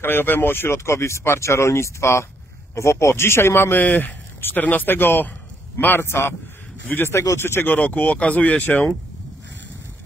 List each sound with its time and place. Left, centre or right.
0.0 s speech: left
3.8 s speech: left
6.9 s speech: left
7.3 s speech: left
7.8 s speech: left